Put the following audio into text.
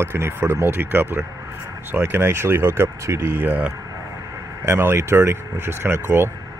Balcony for the multicoupler, so I can actually hook up to the ML830, which is kind of cool.